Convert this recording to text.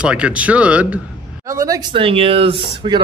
Like it should. Now the next thing is we got